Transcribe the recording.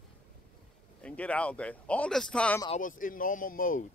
and get out there. All this time I was in normal mode.